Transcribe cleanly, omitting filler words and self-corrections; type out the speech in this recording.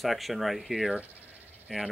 Section right here, and